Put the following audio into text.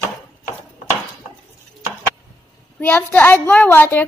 We have to add more water.